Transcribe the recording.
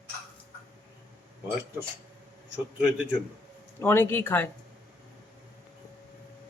বয়সটা 70 হইতে চললো। অনেকেই খায়।